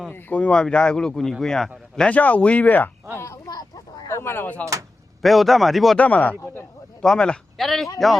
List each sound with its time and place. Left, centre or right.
0.3 s speech: centre
2.0 s speech: left
3.4 s a sound: left
4.1 s speech: left
5.2 s speech: centre
6.0 s speech: left
7.0 s speech: centre